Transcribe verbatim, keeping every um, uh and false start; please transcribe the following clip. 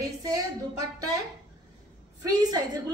ড্রেসে দুপাট্টায় free size এগুলো।